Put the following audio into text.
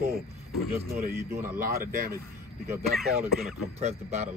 But just know that you're doing a lot of damage because that ball is going to compress the bat a